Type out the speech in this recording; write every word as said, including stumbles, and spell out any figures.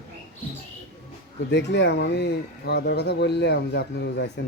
তো দেখলাম আমি খাওয়া দাওয়ার কথা বললাম যে আপনি রোজা আছেন।